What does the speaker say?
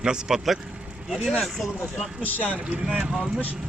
Nasıl patlak? Birine patlatmış yani, birine almış.